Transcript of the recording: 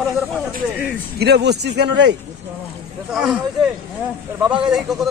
কিরে বসছিস কেন রে? বাবাকে দেখি।